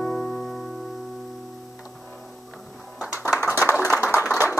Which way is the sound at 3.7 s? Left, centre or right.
Right.